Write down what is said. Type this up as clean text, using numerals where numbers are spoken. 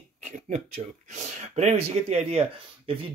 No joke. But anyways, you get the idea. If you